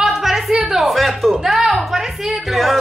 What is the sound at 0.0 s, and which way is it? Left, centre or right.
Music, centre.